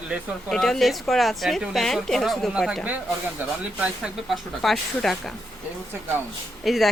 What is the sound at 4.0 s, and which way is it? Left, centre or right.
Speech, centre.